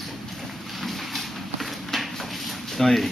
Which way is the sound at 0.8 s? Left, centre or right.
Centre.